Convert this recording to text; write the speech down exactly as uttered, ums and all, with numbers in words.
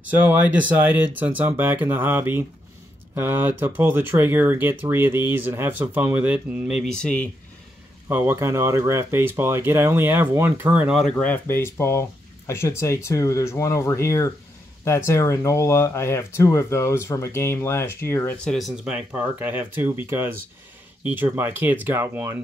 So I decided, since I'm back in the hobby, uh, to pull the trigger and get three of these and have some fun with it and maybe see uh, what kind of autographed baseball I get. I only have one current autographed baseball. I should say two. There's one over here. That's Aaron Nola. I have two of those from a game last year at Citizens Bank Park. I have two because each of my kids got one.